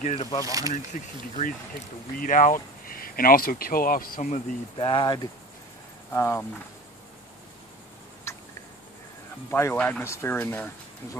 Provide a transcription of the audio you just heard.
Get it above 160 degrees to take the weed out and also kill off some of the bad bioatmosphere in there.